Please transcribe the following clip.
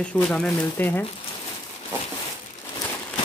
Shoes हमें मिलते हैं।